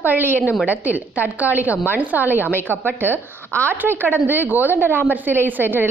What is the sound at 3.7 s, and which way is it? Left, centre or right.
A woman's voice, right.